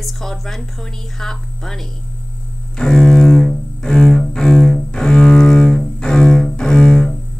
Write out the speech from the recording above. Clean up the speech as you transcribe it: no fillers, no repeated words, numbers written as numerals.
Is called Run Pony Hop Bunny.